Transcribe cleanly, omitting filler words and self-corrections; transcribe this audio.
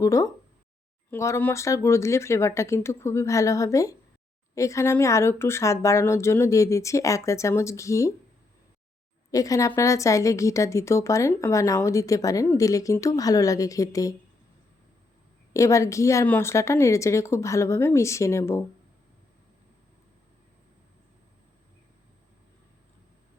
গুঁড়ো। গরম মশলার গুঁড়ো দিলে ফ্লেভারটা কিন্তু খুবই ভালো হবে। এখানে আমি আরও একটু স্বাদ বাড়ানোর জন্য দিয়ে দিচ্ছি 1 চা চামচ ঘি। এখানে আপনারা চাইলে ঘিটা দিতেও পারেন বা নাও দিতে পারেন, দিলে কিন্তু ভালো লাগে খেতে। এবার ঘি আর মশলাটা নেড়েচেড়ে খুব ভালোভাবে মিশিয়ে নেব।